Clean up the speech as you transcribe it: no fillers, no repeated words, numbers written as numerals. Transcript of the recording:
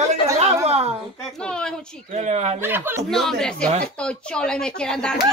El agua. No, es un chicle. ¿Qué le va a salir? No, hombre, si es que estoy chola y me quiere andar.